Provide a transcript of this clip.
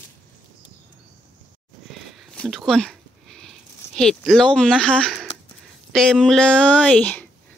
ทุกคน เห็ดล่มนะคะ เต็มเลย